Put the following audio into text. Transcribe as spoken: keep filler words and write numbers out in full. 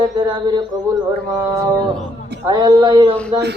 তেরাবিরে কবুল ফরমাও। আয় আল্লাহ, এই রমজান।